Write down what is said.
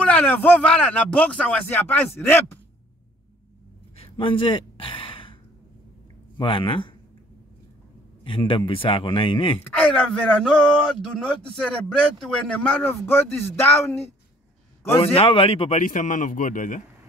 Na vovala na boxer wasiya pansi, rape. Manje bwana, yandabwisako na ine. Kainamvera, no, do not celebrate when a man of God is down. Oh, nao balipo palisa man of God waja.